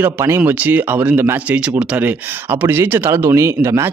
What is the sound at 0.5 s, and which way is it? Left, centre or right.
Speech, right.